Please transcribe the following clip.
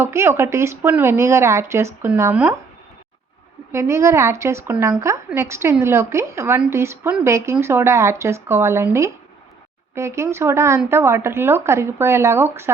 ఒక tea spoon vinegar add చేసుకుందాము. Vinegar add చేసుకున్నాక నెక్స్ట్ ఇందులోకి 1 tea spoon baking soda add చేసుకోవాలండి. బేకింగ్ సోడా అంతా వాటర్లో కరిగిపోయేలాగా ఒకసారి.